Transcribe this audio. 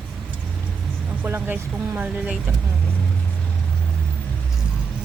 Ewan ko lang guys kung malilate ako ngayon.